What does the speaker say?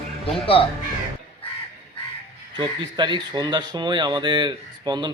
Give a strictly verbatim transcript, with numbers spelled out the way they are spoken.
Dumka. চব্বিশ তারিখ সন্ধ্যার সময় আমাদের স্পন্দন।